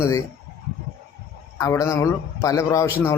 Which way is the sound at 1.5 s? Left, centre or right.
Centre.